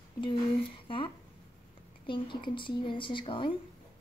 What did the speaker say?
You do that. I think you can see where this is going.